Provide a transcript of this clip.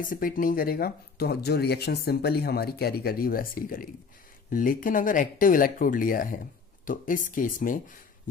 Participate नहीं करेगा, तो जो रिएक्शन सिंपली हमारी कैरी कर रही है वैसे ही करेगी। लेकिन अगर एक्टिव इलेक्ट्रोड लिया है तो इस केस में।